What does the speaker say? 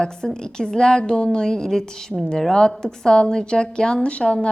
İkizler Dolunay'ı iletişiminde rahatlık sağlayacak. Yanlış